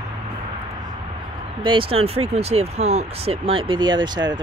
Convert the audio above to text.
Based on frequency of honks, it might be the other side of the